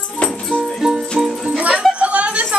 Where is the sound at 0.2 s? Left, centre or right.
Left.